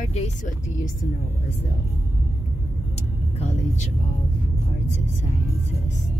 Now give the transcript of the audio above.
Days, what we used to know as the College of Arts and Sciences.